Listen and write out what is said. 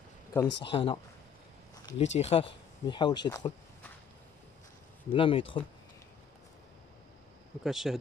كنصح أنا اللي تيخاف ما يحاولش يدخل، بلا ما يدخل. وكتشاهدوا.